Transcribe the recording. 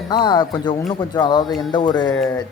கொஞ்சம் இன்னும் கொஞ்சம், அதாவது எந்த ஒரு